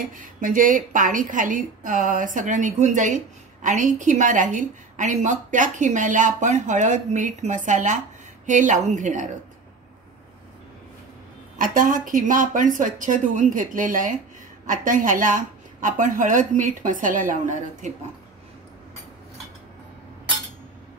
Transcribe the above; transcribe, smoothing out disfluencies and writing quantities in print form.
म्हणजे पाणी खाली सगळं निघून जाईल आणि खिमा राहील आणि मग त्या खिम्याला आपण हळद, मीठ, मसाला हे लावून घेणार आहोत. आता हा खिमा आपण स्वच्छ धुवून घेतलेला आहे. आता ह्याला आपण हळद, मीठ, मसाला लावणार आहोत. हे पहा.